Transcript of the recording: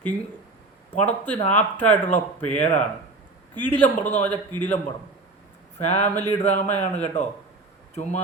King പടത്തിന് ആപ്റ്റായിട്ടുള്ള പേരാണ്. കിടിലം പടം എന്ന് പറഞ്ഞാൽ കിടിലം പടം. ഫാമിലി ഡ്രാമയാണ് കേട്ടോ. ചുമ്മാ.